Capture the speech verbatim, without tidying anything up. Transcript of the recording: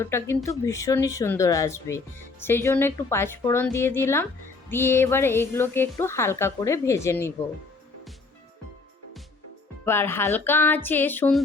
কিন্তু ভীষণই সুন্দর আসবে, সেই জন্য একটু পাঁচফোড়ন দিয়ে দিলাম। দিয়ে এবার এগুলোকে একটু হালকা করে ভেজে নিব। এবার হালকা আঁচে সুন্দর।